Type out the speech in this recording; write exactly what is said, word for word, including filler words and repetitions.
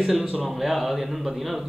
செல்னு சொல்லுவாங்க இல்லையா, அதாவது என்னன்னு பார்த்தீங்கன்னா.